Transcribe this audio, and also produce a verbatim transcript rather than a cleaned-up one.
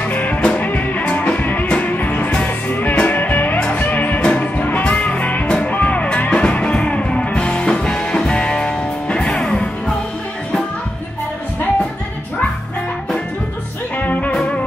He's missing. I said he's gone. The old man's rod flew out of his hand and it dropped right into the sea.